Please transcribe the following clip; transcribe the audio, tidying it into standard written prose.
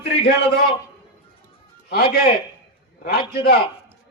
ಹೇಳೋದು, ಹಾಗೆ ರಾಜ್ಯದ.